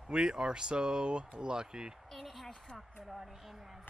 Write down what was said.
We are so lucky. And it has chocolate on it and raspberry.